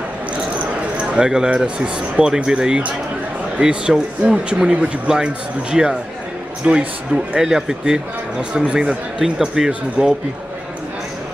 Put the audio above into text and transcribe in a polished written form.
Aí galera, vocês podem ver aí, este é o último nível de blinds do dia 2 do LAPT. Nós temos ainda 30 players no golpe.